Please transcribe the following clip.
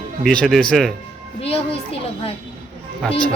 বিয়ে শাদী হয়েছে? বিয়ে হয়েছিল ভাই। আচ্ছা।